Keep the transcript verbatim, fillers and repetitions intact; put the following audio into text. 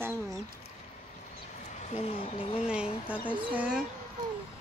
Sao mẹ? Bên này, đừng bên này, tao tay sao?